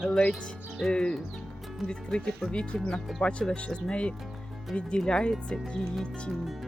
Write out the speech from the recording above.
Ледь відкриті повіки, вона побачила, що з неї відділяється її тінь.